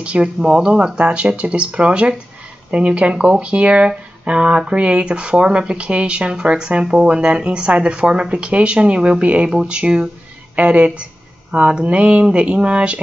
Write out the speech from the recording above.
Security model attached to this project. Then you can go here, create a form application, for example, and then inside the form application you will be able to edit the name, the image.